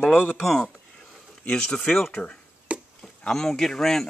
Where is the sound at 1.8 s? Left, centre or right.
Left.